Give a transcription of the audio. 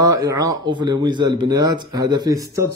رائعة وفي الهويزه البنات. هذا فيه 6.